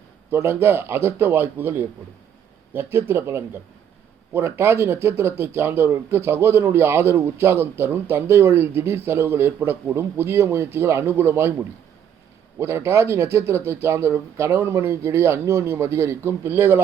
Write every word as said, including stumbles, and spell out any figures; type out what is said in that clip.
தொடங்க அதிர்ஷ்ட வாய்ப்புகள் ஏற்படும். நட்சத்திர பலன்கள். புரட்டாதி நட்சத்திரத்தை சார்ந்தவர்களுக்கு சகோதரனுடைய ஆதரவு உற்சாகம் தரும். தந்தை வழியில் திடீர் செலவுகள் ஏற்படக்கூடும். புதிய முயற்சிகள் அனுகூலமாய் முடியும். உத்திரட்டாதி நட்சத்திரத்தை சார்ந்தவர்களுக்கு கணவன் மனைவிக்கு இடையே அந்யோன்யம் அதிகரிக்கும். பிள்ளைகளால்.